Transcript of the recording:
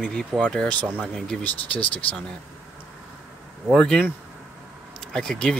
People out there, so I'm not going to give you statistics on that. Oregon, I could give you